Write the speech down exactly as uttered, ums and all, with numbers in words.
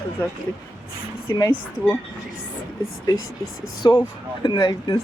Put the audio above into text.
Сказати, сімейство с- с- с- сов, навіть не.